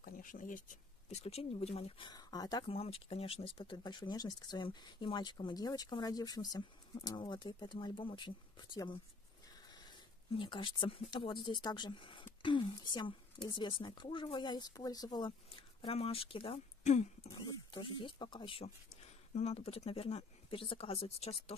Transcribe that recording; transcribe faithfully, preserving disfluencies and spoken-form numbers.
Конечно, есть исключения, не будем о них. А так мамочки, конечно, испытывают большую нежность к своим и мальчикам, и девочкам, родившимся. Вот, и поэтому альбом очень в тему, мне кажется. Вот здесь также всем известное кружево я использовала, ромашки, да. Вот тоже есть пока еще. Но надо будет, наверное, перезаказывать. Сейчас то,